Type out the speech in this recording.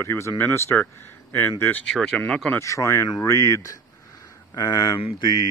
He was a minister in this church. I'm not going to try and read the